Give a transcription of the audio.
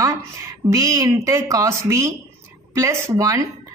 B into cos B plus 1.